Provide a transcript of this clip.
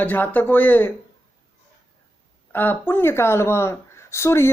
જાતકોએ આ પુણ્યકાલમાં સૂર્ય.